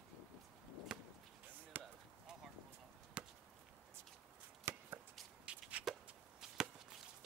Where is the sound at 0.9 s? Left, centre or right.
Centre.